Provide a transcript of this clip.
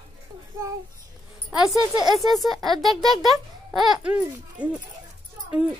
ऐसे ऐसे ऐसे ऐसे, देख देख देख।